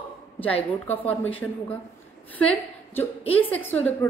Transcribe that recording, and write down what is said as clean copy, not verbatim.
Zygote का formation होगा। फिर जो एसेक्सुअल।